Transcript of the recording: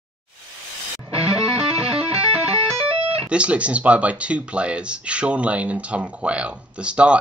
This lick's inspired by two players, Shawn Lane and Tom Quayle. The start